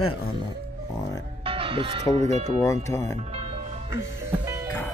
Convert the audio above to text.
On it, but it's totally got the wrong time. God.